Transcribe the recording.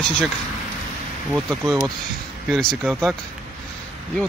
Ящичек вот такой вот персика, так. И вот.